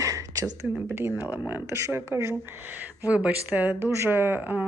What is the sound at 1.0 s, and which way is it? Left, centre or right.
Speech, right.